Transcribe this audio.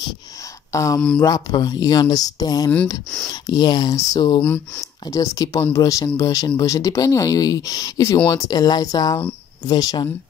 wrapper, you understand? Yeah, so I just keep on brushing, brushing, brushing, depending on you. If you want a lighter version.